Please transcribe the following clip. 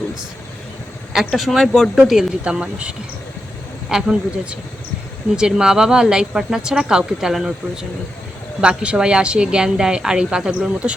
Rules. একটা সময় বড্ড তেল দিতাম মানুষকে, এখন বুঝেছি নিজের মা বাবা আর লাইফ পার্টনার ছাড়া কাউকে তেলানোর প্রয়োজন নেই। বাকি সবাই আসে, জ্ঞান দেয়, আর এই পাতাগুলোর মতো।